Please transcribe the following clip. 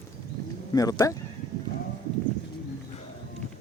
Мірте.